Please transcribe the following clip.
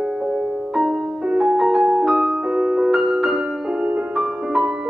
(no speech)